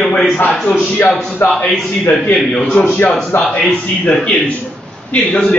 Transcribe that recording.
位差就需要知道 AC 的电流，就需要知道 AC 的电阻，电阻就是。